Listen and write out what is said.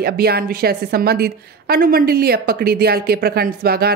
अभियान विषय से संबंधित अनुमंडलीय पकड़ी दयाल के प्रखंड सभागार।